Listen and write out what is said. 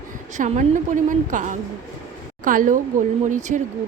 সামান্য পরিমাণ কালো গোলমরিচের গুঁড়ো।